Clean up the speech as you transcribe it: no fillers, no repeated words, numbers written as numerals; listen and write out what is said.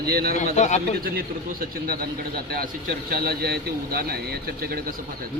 म्हणजे येणारं बाजार समितीचं नेतृत्व सचिन दादांकडे जात आहे अशी चर्चाला जे आहे ते उदान आहे. या चर्चेकडे कसं पाहताय?